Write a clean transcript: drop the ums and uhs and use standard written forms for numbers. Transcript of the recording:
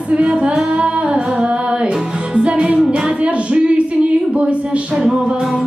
Светой. За меня держись и не бойся шального.